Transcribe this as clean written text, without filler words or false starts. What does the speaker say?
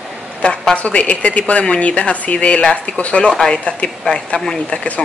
Traspaso de este tipo de moñitas así de elástico solo a estas moñitas que son.